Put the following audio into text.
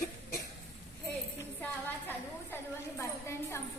హే, చూసావా, చదువు చదువు అని భర్తని.